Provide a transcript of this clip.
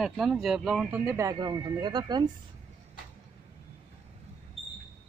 ఎట్లా జేబులో ఉంటుంది, బ్యాగ్లో ఉంటుంది కదా ఫ్రెండ్స్.